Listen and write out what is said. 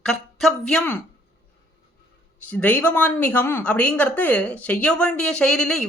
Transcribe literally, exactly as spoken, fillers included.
கர்த்தவ்யம் தெய்வமான்மிகம் அப்படிங்கிறது செய்ய வேண்டிய செயலிலே.